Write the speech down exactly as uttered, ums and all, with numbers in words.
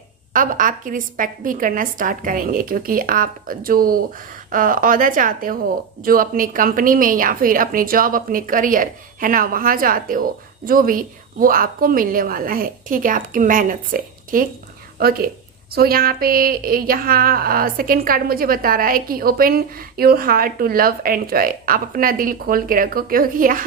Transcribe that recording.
अब आपकी रिस्पेक्ट भी करना स्टार्ट करेंगे, क्योंकि आप जो ओहदा चाहते हो, जो अपनी कंपनी में या फिर अपनी जॉब, अपने करियर है ना, वहाँ चाहते हो, जो भी, वो आपको मिलने वाला है, ठीक है, आपकी मेहनत से, ठीक, ओके। सो यहाँ पे यहाँ सेकंड कार्ड मुझे बता रहा है कि open your heart to love and joy. आप अपना दिल खोल के रखो, क्योंकि।